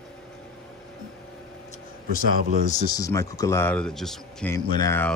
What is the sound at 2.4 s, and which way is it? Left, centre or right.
Speech, right.